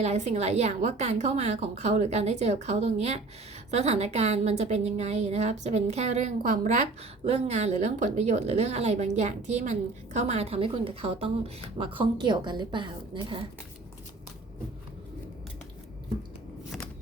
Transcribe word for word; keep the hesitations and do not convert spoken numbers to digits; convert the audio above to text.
ลาย ๆ สิ่งหลายอย่างว่าการเข้ามาของเขาหรือการได้เจอเขาตรงเนี้ยสถานการณ์มันจะเป็นยังไงนะคะจะเป็นแค่เรื่องความรักเรื่องงานหรือเรื่องผลประโยชน์หรือเรื่องอะไรบางอย่างที่มันเข้ามาทำให้คุณกับเขาต้องมาข้องเกี่ยวกันหรือเปล่านะคะ